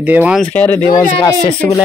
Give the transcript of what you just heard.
देवांश कह रहे, देवांश का शिष्य।